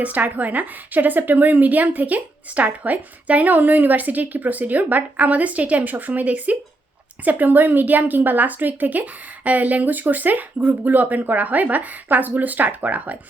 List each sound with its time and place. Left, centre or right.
0.0 s a woman's voice: right